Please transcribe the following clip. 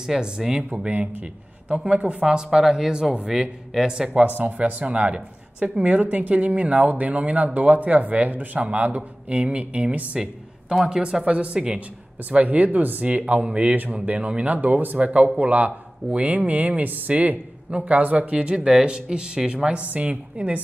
Exemplo bem aqui. Então, como é que eu faço para resolver essa equação fracionária? Você primeiro tem que eliminar o denominador através do chamado MMC. Então, aqui você vai fazer o seguinte, você vai reduzir ao mesmo denominador, você vai calcular o MMC, no caso aqui de 10 e x mais 5. E nesse